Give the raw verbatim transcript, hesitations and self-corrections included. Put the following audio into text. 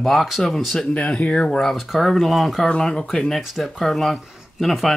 Box of them sitting down here where I was carving along, carving along. Okay, next step, carving along. Then I find